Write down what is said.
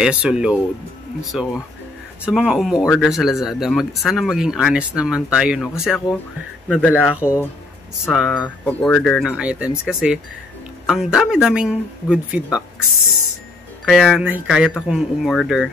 Peso load. So, sa mga umu-order sa Lazada, sana maging honest naman tayo, no? Kasi ako, nadala ako sa pag-order ng items kasi ang dami-daming good feedbacks. Kaya nahikayat akong umorder.